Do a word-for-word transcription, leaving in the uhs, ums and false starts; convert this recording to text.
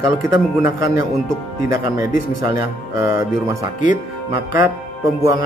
Kalau kita menggunakannya untuk tindakan medis misalnya eh, di rumah sakit, maka pembuangan